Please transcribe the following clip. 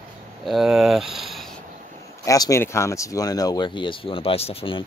Ask me in the comments if you want to know where he is, if you want to buy stuff from him.